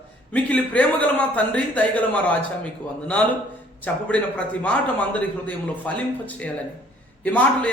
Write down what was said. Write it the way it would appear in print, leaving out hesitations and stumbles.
మిక్కిలి ప్రేమగల మా తండ్రి, దయగల మా రాజా, మీకు వందనాలు. చెప్పబడిన ప్రతి మాట మా అందరి హృదయంలో ఫలింప చేయాలని, ఈ మాటలు.